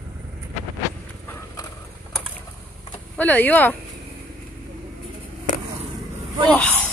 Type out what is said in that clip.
Hola, Diva. Oh.